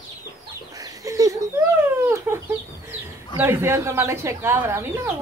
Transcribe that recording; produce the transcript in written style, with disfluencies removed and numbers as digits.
Los hicieron tomar leche de cabra. A mí no me gusta.